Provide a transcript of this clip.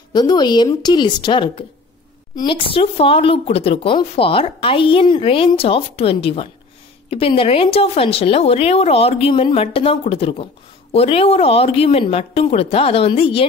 இது வந்து ஒரு எம்டி லிஸ்டாக இருக்கு. Next for loop கொடுத்துருக்கோம். For I in range of 21. இப்போ இந்த ரேஞ்ச் ஆஃப் ஃபங்க்ஷனில் ஒரே ஒரு ஆர்கியூமெண்ட் மட்டும்தான் கொடுத்துருக்கோம். ஒரே ஒரு ஆர்கியூமெண்ட் மட்டும் கொடுத்தா அதை வந்து